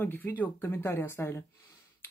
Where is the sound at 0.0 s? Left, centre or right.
Left.